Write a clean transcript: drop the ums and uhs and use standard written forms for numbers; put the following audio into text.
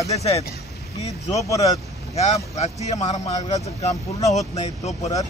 आदेश आहेत की जोपर्यंत ह्या राष्ट्रीय महामार्गाचं काम पूर्ण होत नाही तोपर्यंत.